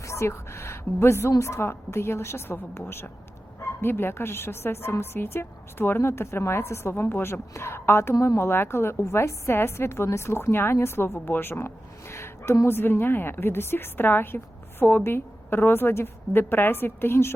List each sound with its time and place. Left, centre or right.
0.0 s a woman's voice: left